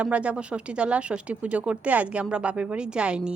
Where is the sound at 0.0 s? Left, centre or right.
Centre.